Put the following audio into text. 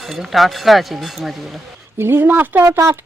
একদম টাটকা আছে ইলিশ মাছগুলো। ইলিশ মাছটাও টাটকা।